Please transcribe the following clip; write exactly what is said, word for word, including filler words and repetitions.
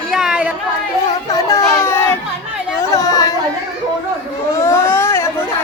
ยายแล้วดูของขวัญหน่อย ดูหน่อย โอ้ยเอามือถ่าย